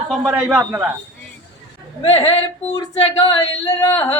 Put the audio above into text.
সোমবারে আইবা আপনারা। মেহেরপুর से गइल रह।